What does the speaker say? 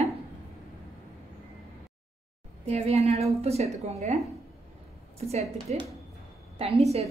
தேவையான அளவு உப்பு சேர்த்துக்கோங்க. உப்பு சேர்த்துட்டு தண்ணி சேர்த்து.